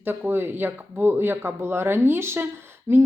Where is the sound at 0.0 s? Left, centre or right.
Right.